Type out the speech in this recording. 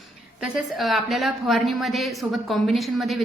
तसेच आपल्याला फवारणीमध्ये सोबत कॉम्बिनेशनमध्ये.